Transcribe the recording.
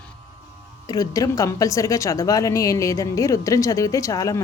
రుద్రం కంపల్సరిగా చదవాలని ఏం లేదండి. రుద్రం చదివితే చాలా.